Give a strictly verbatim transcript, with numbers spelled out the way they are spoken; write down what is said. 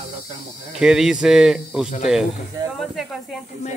¿Qué dice usted? ¿Cómo se consiente?